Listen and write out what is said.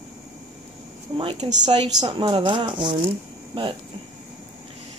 I might can save something out of that one, but.